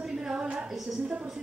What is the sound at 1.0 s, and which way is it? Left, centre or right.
Speech, right.